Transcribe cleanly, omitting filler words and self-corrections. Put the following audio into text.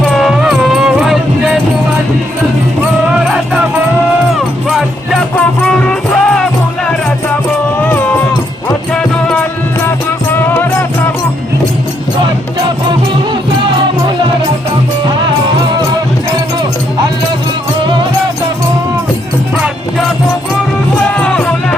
వచ్చెను అల్లదుగో రథము, వచ్చపు గురు స్వాముల రథము. వచ్చెను అల్లదుగో రథము, వచ్చపు గురు స్వాముల రథము. వచ్చెను అల్లదుగో రథము, వచ్చపు గురు స్వాముల.